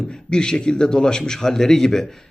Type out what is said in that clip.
bir şekilde dolaşmış halleri gibi.